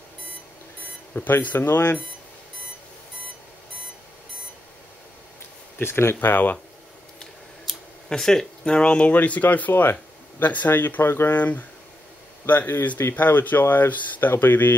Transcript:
Repeats the 9. Disconnect power. That's it. Now I'm all ready to go fly. That's how you program. That is the Powerjives. That'll be the